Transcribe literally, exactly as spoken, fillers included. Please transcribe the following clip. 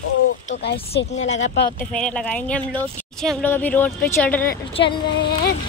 ओ तो गाइस जितने लगा पाओ उतने फेरे लगाएंगे हम लोग। पीछे हम लोग अभी रोड पे चढ़ रहे चल रहे हैं।